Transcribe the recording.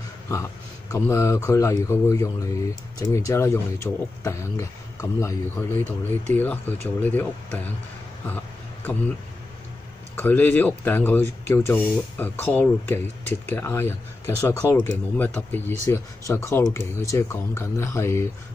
啊，咁啊，佢例如佢會用嚟整完之後咧，用嚟做屋頂嘅。咁例如佢呢度呢啲啦，佢做呢啲屋頂啊，咁佢呢啲屋頂佢叫做corrugated 嘅 iron。其實所謂 corrugate 冇咩特別意思啊，所謂 corrugate 佢即係講緊咧係。